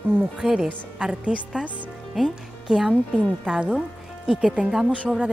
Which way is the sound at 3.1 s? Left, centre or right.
Centre.